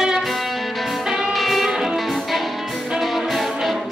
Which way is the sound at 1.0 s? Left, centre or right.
Centre.